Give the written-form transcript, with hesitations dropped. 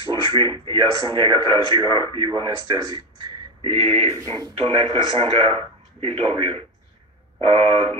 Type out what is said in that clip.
Službi i ja sam njega tražio i u anesteziji. I donekle sam ga i dobio.